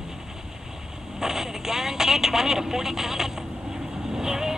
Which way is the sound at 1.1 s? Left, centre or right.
Centre.